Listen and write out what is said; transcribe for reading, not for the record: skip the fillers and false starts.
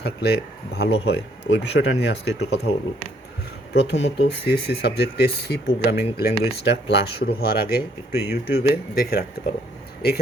থাকলে ভালো হয়, ওই বিষয়টা নিয়ে আজকে একটু কথা বলবো। প্রথমত সিএসসি সাবজেক্টে সি প্রোগ্রামিং ল্যাঙ্গুয়েজটা ক্লাস শুরু হওয়ার আগে একটু ইউটিউবে দেখে রাখতে পারো।